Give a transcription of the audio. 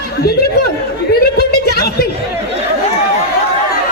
ಬಿದ್ರುಕುಂಡಿ ಜಾಸ್ತಿ.